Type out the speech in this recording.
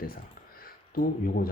대상. 또 요거.